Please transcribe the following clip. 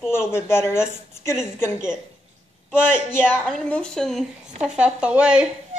A little bit better. That's as good as it's gonna get. But yeah, I'm gonna move some stuff out the way.